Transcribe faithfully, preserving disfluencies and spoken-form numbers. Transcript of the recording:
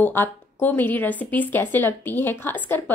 आपको मेरी रेसिपीज़ कैसे लगती हैं, खासकर।